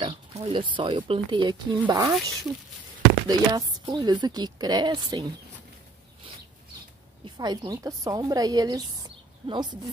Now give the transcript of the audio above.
Olha só, eu plantei aqui embaixo, daí as folhas aqui crescem e faz muita sombra e eles não se